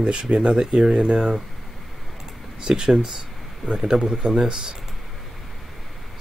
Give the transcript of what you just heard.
There should be another area now, sections, and I can double click on this.